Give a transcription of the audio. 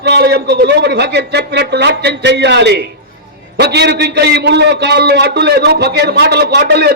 ఆలయంకు లోబడి ఫకీర్ చెప్పినట్టు నాట్యం చెయ్యాలి. ఫకీరుకు ఇంకా ఈ ముల్లోకాల్లో అడ్డు లేదు, ఫకీరు మాటలకు అడ్డు లేదు.